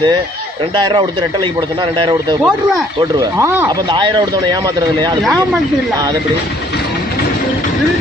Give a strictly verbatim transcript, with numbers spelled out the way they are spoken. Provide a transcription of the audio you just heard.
ரெண்டாயிரம் ரூபா கொடுத்து ரெட்டலைக்கு போட சொன்னா ரெண்டாயிரம் கொடுத்து போட்டுருவேன். போட்டுருவேன். ஆ. அப்ப இந்த ஆயிரம் ரூபா கொடுத்தவனை ஏமாத்துறது இல்லையா? அது ஏமாத்து இல்ல. ஆ, அது எப்படி?